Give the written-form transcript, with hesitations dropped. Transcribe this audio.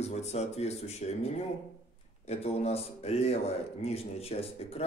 Вызвать соответствующее меню. Это у нас левая нижняя часть экрана.